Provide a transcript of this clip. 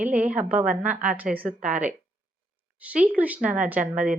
ಮೇಲೆ ಹಬ್ಬವನ್ನು ಆಚರಿಸುತ್ತಾರೆ. ಶ್ರೀಕೃಷ್ಣನ ಜನ್ಮದಿನ.